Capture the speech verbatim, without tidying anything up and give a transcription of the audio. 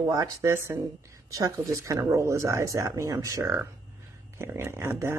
Watch this and Chuck will just kind of roll his eyes at me, I'm sure. Okay, we're gonna add that.